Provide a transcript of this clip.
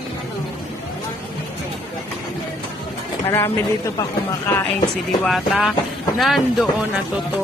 Marami dito pa kumakain si Diwata. Nandoon natuto.